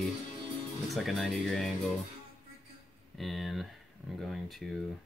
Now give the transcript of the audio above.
Looks like a 90-degree angle, and I'm going to